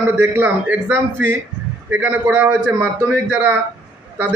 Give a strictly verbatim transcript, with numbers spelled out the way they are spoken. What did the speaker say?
আমরা দেখলাম এক্সাম ফি এখানে করা হয়েছে মাধ্যমিক যারা। তাদের।